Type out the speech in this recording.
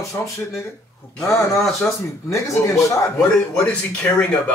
Trump shit, nigga. Nah, trust me. Niggas are getting shot. What is he caring about?